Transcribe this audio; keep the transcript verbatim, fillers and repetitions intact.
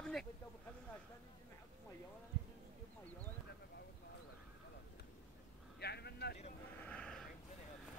بدنا بخليناش لا نيجي نحط مية ولا نيجي نجيب مية ولا يعني من.